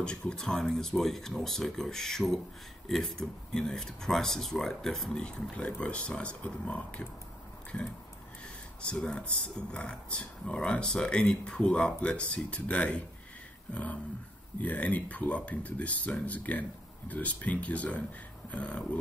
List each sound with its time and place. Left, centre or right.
0.0 s speech: centre
8.8 s speech: centre
14.6 s speech: centre